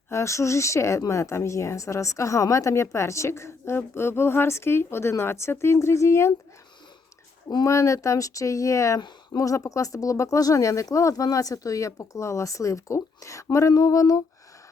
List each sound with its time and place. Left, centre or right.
0.1 s a woman's voice: left
7.6 s a woman's voice: left
9.0 s speech: left
9.4 s speech: left